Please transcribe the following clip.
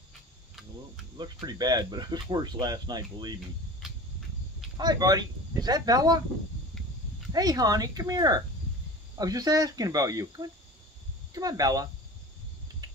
Well, it looks pretty bad, but it was worse last night, believe me. Hi, buddy. Is that Bella? Hey, honey, come here. I was just asking about you. Come on. Come on, Bella.